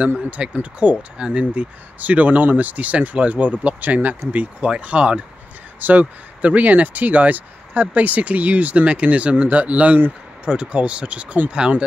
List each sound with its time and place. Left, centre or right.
0.3 s speech: right
1.1 s speech: centre
5.8 s speech: right
10.4 s speech: right